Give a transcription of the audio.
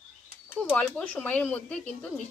খুব অল্প সময়ের মধ্যে কিন্তু।